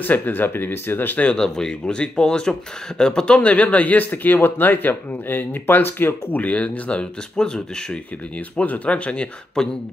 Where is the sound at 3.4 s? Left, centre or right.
Left.